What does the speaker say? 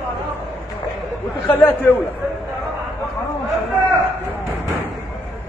وتخليها تولع.